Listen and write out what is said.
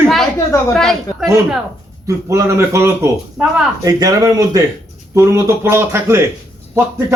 ভাই, করে দাও। ভাই, করে দাও। তুই পোলা নামে কলঙ্ক। বাবা। এই গ্রামের মধ্যে তোর মতো পোলা থাকলে প্রত্যেকটা।